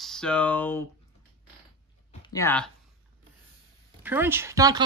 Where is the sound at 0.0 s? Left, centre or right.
Centre.